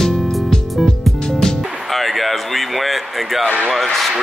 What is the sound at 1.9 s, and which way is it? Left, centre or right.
Speech, centre.